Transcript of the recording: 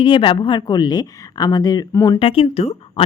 ফিরিয়ে ব্যবহার করলে আমাদের মনটা কিন্তু।